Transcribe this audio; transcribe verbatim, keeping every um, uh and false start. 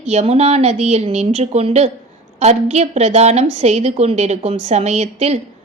யமுனா நதியில் நின்று கொண்டு அர்க்ய பிரதானம் செய்து கொண்டிருக்கும் சமயத்தில்.